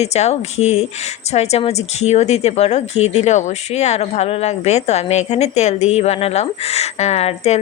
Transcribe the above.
চাও ঘি 6 চামচ ঘিও দিতে পারো, ঘি দিলে অবশ্যই আরও ভালো লাগবে। তো আমি এখানে তেল দিয়েই বানালাম। আর তেল।